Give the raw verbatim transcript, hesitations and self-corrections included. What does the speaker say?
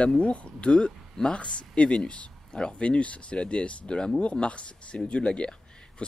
L'amour de Mars et Vénus. Alors Vénus, c'est la déesse de l'amour, Mars, c'est le dieu de la guerre. Il faut